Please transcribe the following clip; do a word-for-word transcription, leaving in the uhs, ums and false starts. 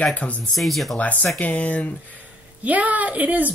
Guy comes and saves you at the last second. Yeah, it is.